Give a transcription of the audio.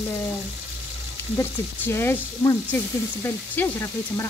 درت الدجاج. المهم الدجاج بالنسبة للدجاج راه بغيت مرة.